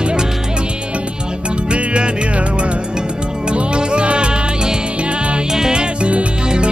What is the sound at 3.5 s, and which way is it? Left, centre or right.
Music, right.